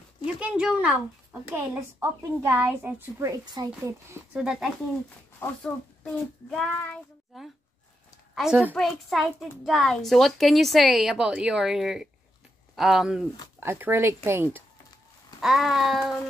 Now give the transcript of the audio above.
You can draw now. Okay, let's open, guys. I'm super excited so that I can also paint, guys. I'm super excited, guys. So what can you say about your acrylic paint?